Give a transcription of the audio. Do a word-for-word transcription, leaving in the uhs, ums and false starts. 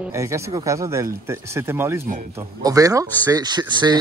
È il classico caso del te- se te molli smonto. Ovvero? Se, se, se.